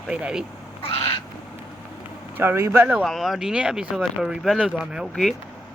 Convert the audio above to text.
ပိတ်လိုက်ပြီ။ကျွန်တော် rebirth လုပ်အောင်ဒီနေ့ episode ကကျွန်တော် rebirth လုပ်သွားမယ်။ Okay.